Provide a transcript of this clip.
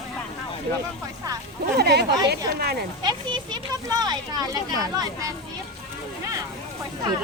ถุงเท่าใดก็เฮ็ดเพิ่นว่านั่น เฮ็ด40กับ100จ้ะแล้วก็180นะ